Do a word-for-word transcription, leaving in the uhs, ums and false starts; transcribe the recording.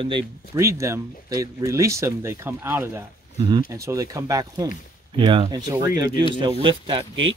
When they breed them, they release them, they come out of that. Mm-hmm. And so they come back home. Yeah. And so what they'll do is they'll lift that gate.